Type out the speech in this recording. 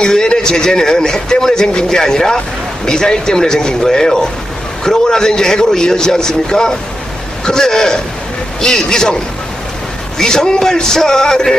유엔의 제재는 핵 때문에 생긴 게 아니라 미사일 때문에 생긴 거예요. 그러고 나서 이제 핵으로 이어지지 않습니까? 근데 이 위성 발사를